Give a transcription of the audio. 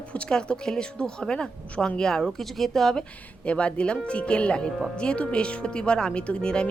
ফুচকা তো খেলে শুধু হবে না, সঙ্গে আরও কিছু খেতে হবে। এবার দিলাম চিকেন ললিপপ। যেহেতু বৃহস্পতিবার, আমি তো নিরামিষ।